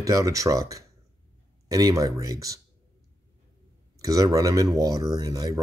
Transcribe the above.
Out a truck, any of my rigs, because I run them in water and I